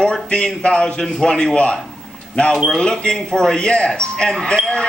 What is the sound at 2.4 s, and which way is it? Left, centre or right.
A woman's voice, left.